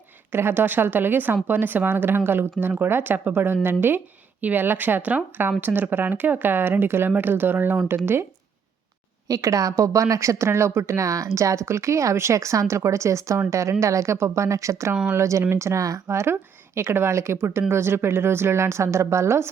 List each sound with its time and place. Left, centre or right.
0.3 s a woman's voice: right
9.2 s speech: right